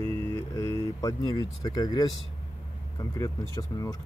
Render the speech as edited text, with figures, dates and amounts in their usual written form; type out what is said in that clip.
И под ней, видите, такая грязь. Конкретно сейчас мы немножко.